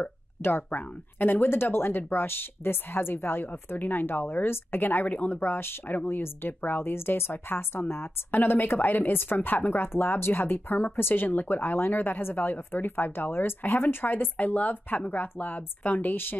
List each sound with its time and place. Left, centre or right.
0.4 s a woman's voice: left